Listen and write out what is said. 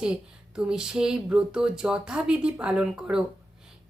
তুমি সেই ব্রত যথাবিধি পালন করো।